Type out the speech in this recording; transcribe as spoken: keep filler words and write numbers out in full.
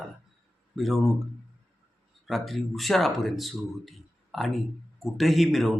मिरवणूक रात्री उशिरापर्यंत सुरू होती आणि कुठेही मिरवणूक.